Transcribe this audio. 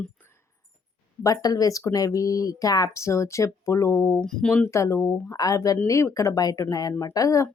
బట్టలు వేసుకునేవి, క్యాప్స్, చెప్పులు, ముంతలు అవన్నీ ఇక్కడ బయట ఉన్నాయన్నమాట.